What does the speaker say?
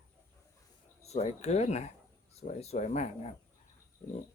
สวยเกินนะ สวยสวยมากนะครับ ตัวนี้